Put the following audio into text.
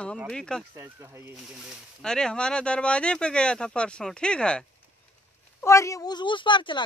हम भी का साइज का है ये Indian red. अरे हमारा दरवाजे पे गया था परसों, ठीक है, और ये उस पार चला।